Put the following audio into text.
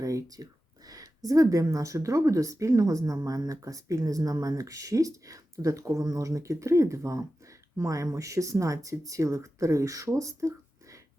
Третіх. Зведемо наші дроби до спільного знаменника. Спільний знаменник 6, додаткові множники 3 і 2. Маємо 16,3.